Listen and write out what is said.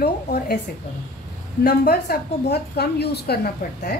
लो और ऐसे करो। नंबर्स आपको बहुत कम यूज करना पड़ता है।